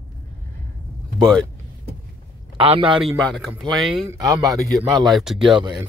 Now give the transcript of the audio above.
But I'm not even about to complain. I'm about to get my life together and